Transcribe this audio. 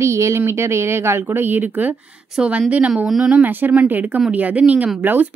7 metre 7.25 கூட இருக்குது. So வந்து நம்ம ஒன்று ஒன்றும் மெஷர்மெண்ட் எடுக்க முடியாது. நீங்கள் ப்ளவுஸ்.